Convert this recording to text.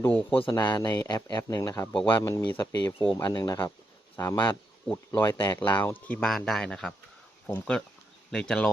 ดูโฆษณาในแอปแอปหนึ่งนะครับ บอกว่ามันมีสเปรย์โฟมอันหนึงนะครับ สามารถอุดรอยแตกร้าวที่บ้านได้นะครับ ผมก็เลยจะลอง